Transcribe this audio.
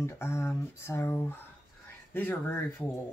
So these are very full.